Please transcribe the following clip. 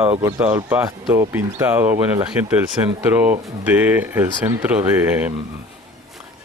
Cortado el pasto, pintado, bueno, la gente del centro de.